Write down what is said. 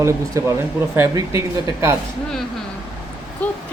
তাহলে বুঝতে পারবেন পুরো ফ্যাব্রিকটাই কিন্তু একটা কাজ। হুম হুম খুব।